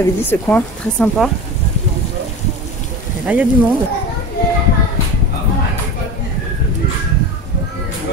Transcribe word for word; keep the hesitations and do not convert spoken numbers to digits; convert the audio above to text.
J'avais dit ce coin, très sympa. Et là, il y a du monde.